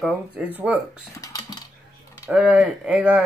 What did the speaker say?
It works. Alright, hey guys.